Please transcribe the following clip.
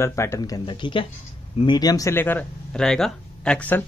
Pattern के अंदर, ठीक है। मीडियम से लेकर रहेगा एक्सल।